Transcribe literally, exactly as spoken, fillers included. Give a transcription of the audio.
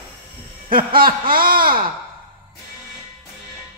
Ha ha ha!